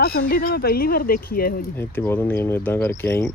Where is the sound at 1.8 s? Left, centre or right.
Centre.